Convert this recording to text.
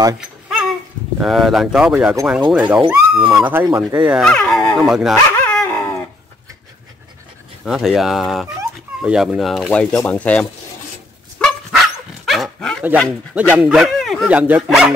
Rồi đàn chó bây giờ cũng ăn uống đầy đủ, nhưng mà nó thấy mình cái nó mừng nè. Đó thì bây giờ mình quay cho bạn xem. Đó, nó giành giật mình.